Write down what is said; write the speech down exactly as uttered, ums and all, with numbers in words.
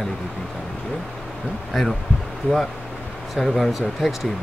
လေးတွေပေးထားလို့ရှိတယ်နော်အဲ့တော့သူကဆရာတို့ဘာလို့ဆိုတော့ text တွေ။